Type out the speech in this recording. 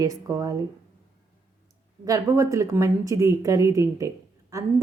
చేసుకోవాలి. గర్భవతులకు మంచిది కర్రీ తింటే.